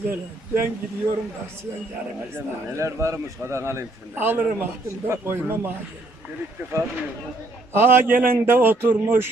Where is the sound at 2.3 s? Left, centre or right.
Right.